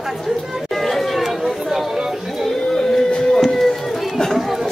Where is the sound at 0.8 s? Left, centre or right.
Centre.